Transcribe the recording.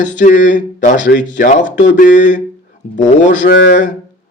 Та життя в тобі, Боже.